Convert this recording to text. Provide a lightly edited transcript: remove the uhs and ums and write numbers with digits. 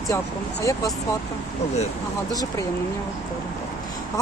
Дякую. А як вас звати? Олег. Ага, дуже приємно, мені Вікторія.